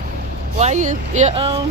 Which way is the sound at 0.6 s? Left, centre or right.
Right.